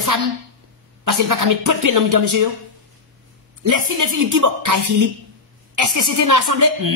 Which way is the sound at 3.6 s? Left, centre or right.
Right.